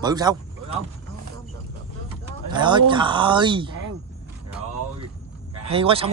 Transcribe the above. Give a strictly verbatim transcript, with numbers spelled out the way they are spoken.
Bự sao? Bự không? Trời ơi trời. Rồi. Hay quá xong.